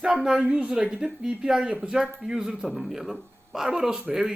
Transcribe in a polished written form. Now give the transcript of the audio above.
Sistemden user'a gidip VPN yapacak bir user tanımlayalım. Barbaros Bey'e.